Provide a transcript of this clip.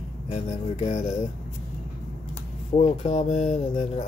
And then we've got a foil common, and then an